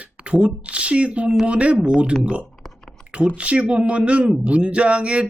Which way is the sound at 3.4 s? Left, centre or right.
Right.